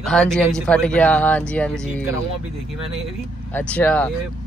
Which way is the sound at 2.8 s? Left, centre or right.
Centre.